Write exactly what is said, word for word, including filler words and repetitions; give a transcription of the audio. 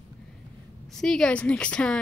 See you guys next time.